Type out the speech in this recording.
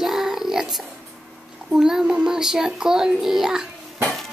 יצא. כולם אמר שהכל נהיה.